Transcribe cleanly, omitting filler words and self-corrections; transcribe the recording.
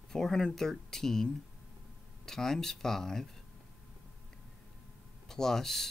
413 times 5 plus